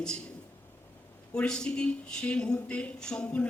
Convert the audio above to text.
ছিলেন। পরিস্থিতি সেই মুহূর্তে সম্পূর্ণ।